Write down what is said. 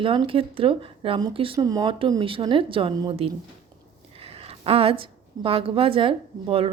মিলনক্ষেত্র রামকৃষ্ণ মঠ ও মিশনের জন্মদিন। আজ বাগবাজার।